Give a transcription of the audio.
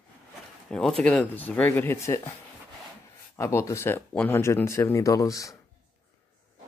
And altogether, this is a very good headset. I bought this at $170.